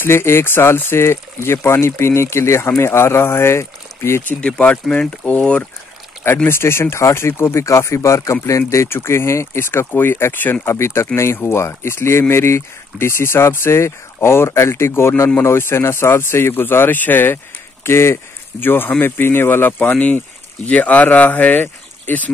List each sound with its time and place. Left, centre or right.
0.0 s speech: left
4.3 s speech: centre
6.2 s speech: left
10.7 s speech: left
17.8 s speech: left